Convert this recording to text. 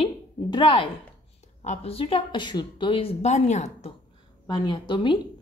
Dry. Opposite of asciutto is bagnato. Bagnato mean